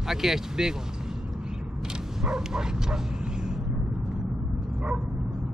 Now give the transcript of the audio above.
I catch the big ones.